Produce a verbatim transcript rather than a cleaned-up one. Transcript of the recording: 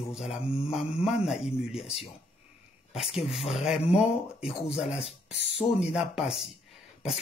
Ekozala mama na humiliation, parce que vraiment ekozala soni na pasi.